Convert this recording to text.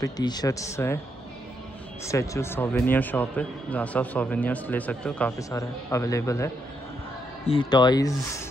पे T shirts है, statue souvenir shop है जहाँ से आप सोवेनियर्स ले सकते हो, काफ़ी सारे अवेलेबल है। ये टॉयज़।